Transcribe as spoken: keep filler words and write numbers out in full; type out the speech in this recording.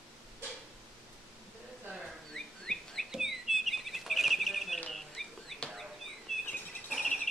Did I tell you I'm gonna be cooking like What? Did I tell you I'm gonna be cooking No.